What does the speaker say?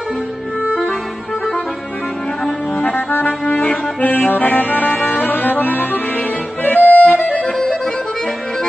(no speech)